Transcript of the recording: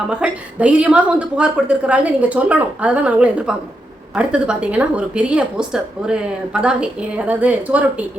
மகள் தைரியமாக வந்து புகார் கொடுத்திருக்கிறாள்னு நீங்க சொல்லணும். அதை தான் நாங்களும் எதிர்பார்க்கிறோம். அடுத்தது பார்த்தீங்கன்னா ஒரு பெரிய போஸ்டர், ஒரு பதாகை, அதாவது சுவரொட்டி.